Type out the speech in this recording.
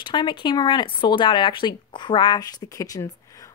Time it came around, it sold out. It actually crashed the kitchen.